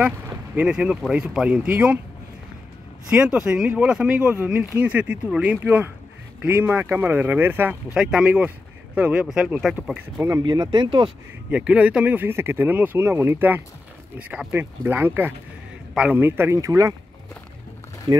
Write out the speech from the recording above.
Viene siendo por ahí su parientillo. 106,000 bolas, amigos, 2015, título limpio, clima, cámara de reversa. Pues ahí está, amigos. Les voy a pasar el contacto para que se pongan bien atentos. Y aquí un ladito, amigos, fíjense que tenemos una bonita escape blanca, palomita bien chula. Miren.